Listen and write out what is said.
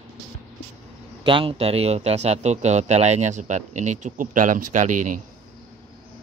Gang dari hotel satu ke hotel lainnya sobat. Ini cukup dalam sekali ini.